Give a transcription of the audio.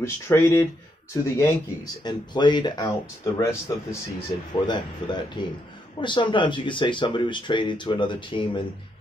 Was traded to the Yankees and played out the rest of the season for them, for that team. Or sometimes you could say somebody was traded to another team and